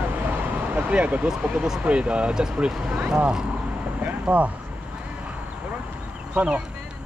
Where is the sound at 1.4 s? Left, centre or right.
Right.